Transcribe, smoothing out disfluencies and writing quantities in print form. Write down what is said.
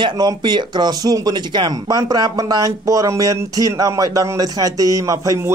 អ្នកនាំពាក្យក្រសួងពាណិជ្ជកម្មបានប្រាប់បណ្ដាញព័ត៌មាន TNM ឲ្យដឹងនៅថ្ងៃទី21។